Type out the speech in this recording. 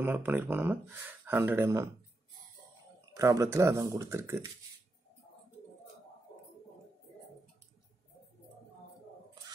Mark பண்ணியிருக்கோம் நம்ம? 100 mm. ப்ராப்ளத்தில் அதான் கொடுத்துருக்கு.